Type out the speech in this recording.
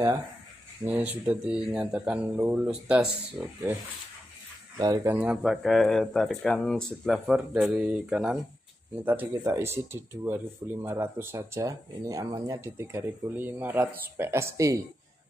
Ya. Ini sudah dinyatakan lulus tes. Oke. Tarikannya pakai tarikan seat lever dari kanan. Ini tadi kita isi di 2500 saja. Ini amannya di 3500 PSI.